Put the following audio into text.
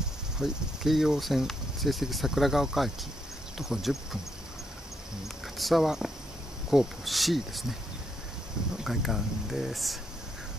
はい、京葉線聖蹟桜ヶ丘駅徒歩10分、勝沢コーポ C ですね。の外観です。